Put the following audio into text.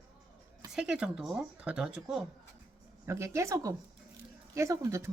3개 정도 더 넣어주고 여기에 깨소금도.